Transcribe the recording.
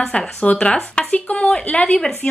A las otras, así como la diversión.